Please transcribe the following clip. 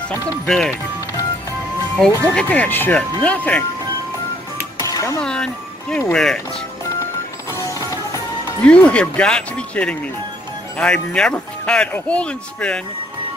Something big. Oh, look at that shit. Nothing. Come on, do it. You have got to be kidding me. I've never got a hold and spin.